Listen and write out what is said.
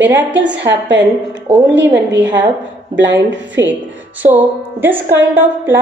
Miracles happen only when we have blind faith. So this kind of